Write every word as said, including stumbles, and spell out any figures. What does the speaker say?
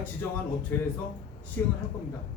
지정한 업체에서 시행을 할 겁니다.